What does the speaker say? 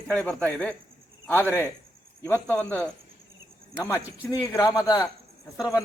ಹೇಳಿ ಬರ್ತಾ ಇದೆ. ಆದರೆ ಇವತ್ತ ಒಂದು ನಮ್ಮ ಚಿಕ್ಚಿನಿ ಗ್ರಾಮದ ಹೆಸರವನ್ನು.